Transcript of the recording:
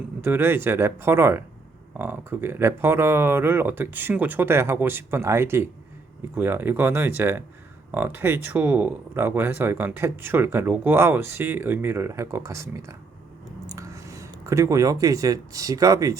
들의 이제 referral, 그게 referral을 어떻게 친구 초대하고 싶은 아이디이고요. 이거는 이제 退出라고 해서 이건 퇴출, 그러니까 로그아웃이 의미를 할 것 같습니다. 그리고 여기 이제 지갑이.